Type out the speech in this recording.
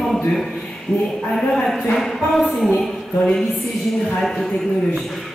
2 n'est à l'heure actuelle pas enseignée dans les lycées généraux et technologiques.